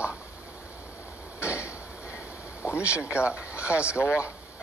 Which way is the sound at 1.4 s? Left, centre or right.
Left.